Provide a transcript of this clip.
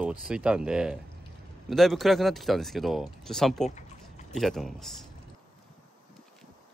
落ち着いたんで、だいぶ暗くなってきたんですけど、ちょっと散歩行きたいと思います。